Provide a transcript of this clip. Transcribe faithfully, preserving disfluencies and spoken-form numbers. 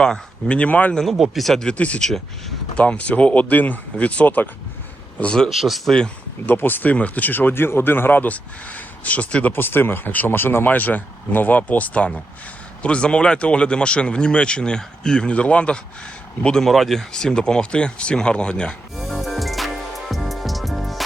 Мінімальне, ну, бо п'ятдесят дві тисячі, там всього один відсоток з шести допустимих, точніше один, один градус з шести допустимих, якщо машина майже нова по стану. Друзі, замовляйте огляди машин в Німеччині і в Нідерландах. Будемо раді всім допомогти. Всім гарного дня.